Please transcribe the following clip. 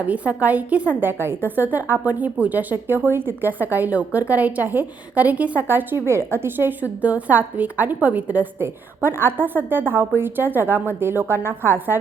सकाळी की संध्याकाळी? तसं तर आपण ही पूजा शक्य होईल तितक्या सकाळी लवकर करायची आहे, कारण की सकाळची वेळ अतिशय शुद्ध, सात्विक आणि पवित्र असते. पण आता सध्या धावपळीच्या जगामध्ये लोकांना फारसा